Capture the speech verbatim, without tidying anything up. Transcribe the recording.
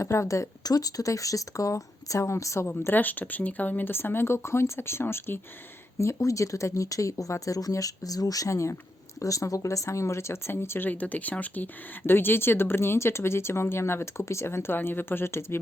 Naprawdę czuć tutaj wszystko całą sobą. Dreszcze przenikały mnie do samego końca książki. Nie ujdzie tutaj niczyjej uwadze również wzruszenie. Zresztą w ogóle sami możecie ocenić, jeżeli do tej książki dojdziecie, dobrnięcie, czy będziecie mogli ją nawet kupić, ewentualnie wypożyczyć.